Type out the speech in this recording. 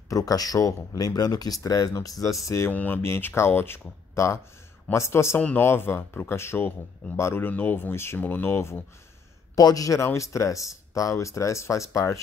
Para o cachorro, lembrando que estresse não precisa ser um ambiente caótico, tá? Uma situação nova para o cachorro, um barulho novo, um estímulo novo, pode gerar um estresse, tá? O estresse faz parte.